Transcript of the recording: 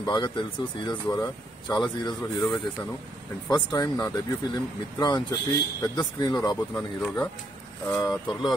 బాగా తెలుసు సీరియల్స్ ద్వారా, చాలా సీరియల్స్ లో హీరోగా చేశాను. And first time నా డెబ్యూ ఫిలిం మిత్రా అని చెప్పి పెద్ద స్క్రీన్ లో రాబోతున్నాను హీరోగా. త్వరలో.